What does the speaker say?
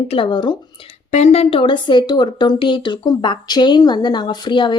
வரும். பெண்டன்ட்டோட சேர்த்து ஒரு 28 இருக்கும். பேக் செயின் வந்து நாங்கள் ஃப்ரீயாகவே.